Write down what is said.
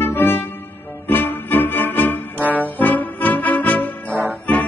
(no speech)